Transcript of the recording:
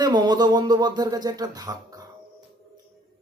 মমতা বন্দ্যোপাধ্যায়ের কাছে একটা ধাক্কা।